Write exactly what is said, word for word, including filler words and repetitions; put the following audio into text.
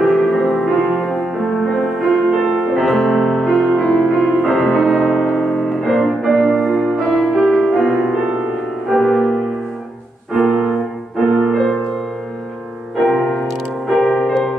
(no speech)